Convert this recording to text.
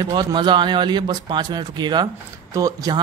बहुत मज़ा आने वाली है, बस 5 मिनट रुकिएगा। तो यहाँ।